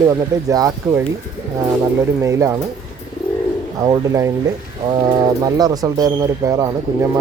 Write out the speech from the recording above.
വന്നിട്ട് ജാക്ക് വഴി നല്ലൊരു മെയിലാണ്. ഓൾഡ് ലൈനിൽ നല്ല റിസൾട്ട് തരുന്നൊരു പെയറാണ്. കുഞ്ഞന്മാർ.